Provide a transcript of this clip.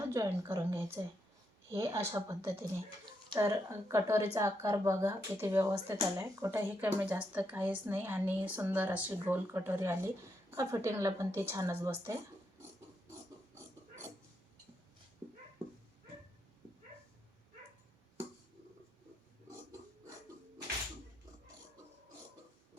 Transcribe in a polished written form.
Join करून घ्यायचं आहे हे अशा पद्धतीने. तर कटोरीचा आकार बघा किती व्यवस्थित आला आहे, कुठेही कमी जास्त काहीच नाही आणि सुंदर अशी गोल कटोरी आली का फिटिंगला पण ती छानच बसते.